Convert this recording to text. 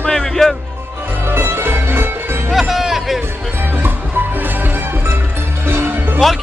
Here with you. Hey! I